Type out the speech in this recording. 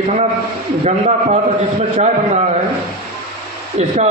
इतना गंदा पात्र जिसमें चाय बन रहा है, इसका।